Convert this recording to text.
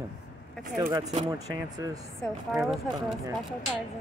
Okay. Still got two more chances. So far, we'll put both special cards.